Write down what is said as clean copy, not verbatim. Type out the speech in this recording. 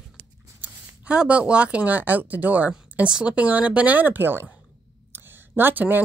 How about walking out the door and slipping on a banana peeling? Not to mention